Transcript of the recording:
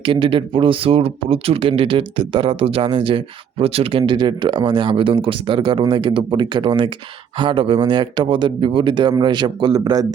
Candidate প্রচুর প্রচুর candidate, তারা তো জানে যে প্রচুর ক্যান্ডিডেট মানে আবেদন করছে, তার কারণে কিন্তু পরীক্ষাটা অনেক হার্ড হবে। মানে একটা পদের বিপরীতে আমরা হিসাব করলে প্রায়